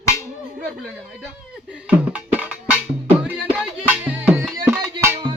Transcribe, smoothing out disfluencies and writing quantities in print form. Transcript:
இன்னொரு பிள்ளைங்க ரைட்டா? அவர் என்னைக்கு என்னைக்கு.